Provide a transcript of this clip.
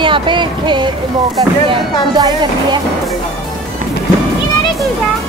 यहाँ पे वो कर रही है, खुदाई कर रही है।